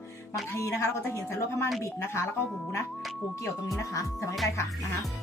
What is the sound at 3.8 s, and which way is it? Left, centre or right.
Speech, left.